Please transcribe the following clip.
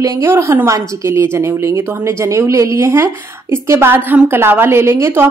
लेंगे और हनुमान जी के लिए जनेऊ लेंगे। तो हमने जनेऊ ले लिए हैं। इसके बाद हम कलावा ले लेंगे। तो आप